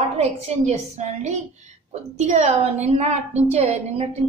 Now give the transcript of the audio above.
Water exchange చేస్తున్నానండి. కొద్దిగా నిన్నటి నుంచి.